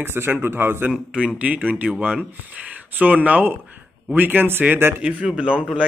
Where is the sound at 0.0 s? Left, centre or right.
Right.